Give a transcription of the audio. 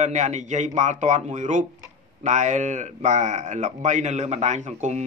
អ្នកនិយាយបាល់ទាត់មួយរូបដែលបាទល្បីនៅលើបណ្ដាញសង្គម។